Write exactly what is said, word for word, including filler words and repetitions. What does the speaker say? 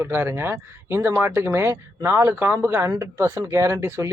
சொல்கிறாருங்க. இந்த மாட்டுக்குமே நாலு காம்புக்கு hundred percent guarantee சொல்லி.